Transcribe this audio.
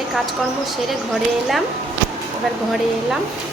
কাজকর্ম সেরে ঘরে এলাম, এবার ঘরে এলাম।